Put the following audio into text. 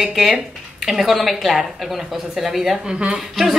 Que es mejor no mezclar algunas cosas en la vida. Yo no sé.